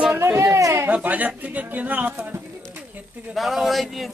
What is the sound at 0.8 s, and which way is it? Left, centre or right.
Speech, right.